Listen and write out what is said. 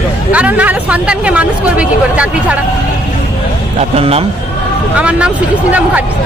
কারণ না হলে সন্তানকে মানুষ করবে কি করে চাকরি ছাড়া? আপনার নাম? আমার নাম সুচিস্মিতা মুখার্জি।